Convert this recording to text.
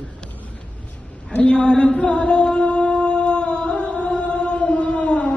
حي على الفلاح.